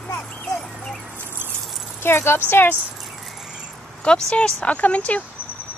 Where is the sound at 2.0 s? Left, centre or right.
Left.